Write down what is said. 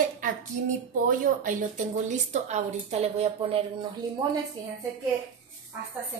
Aquí mi pollo, ahí lo tengo listo. Ahorita le voy a poner unos limones. Fíjense que hasta se